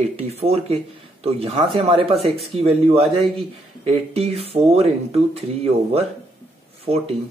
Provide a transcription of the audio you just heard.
84 के। तो यहां से हमारे पास x की वैल्यू आ जाएगी 84 into 3 over 14।